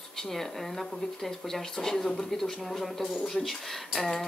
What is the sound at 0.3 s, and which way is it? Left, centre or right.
Speech, centre.